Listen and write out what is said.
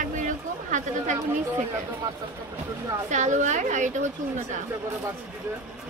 থাকবে এরকম, হাতাটা থাকবে নিচ থেকে, সালোয়ার, আর এটা হচ্ছে ওড়নাটা।